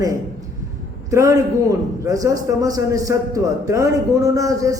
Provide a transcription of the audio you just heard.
ત્રણ ગુણ રજસ, તમસ અને સત્વ, ત્રણ ગુણોના જે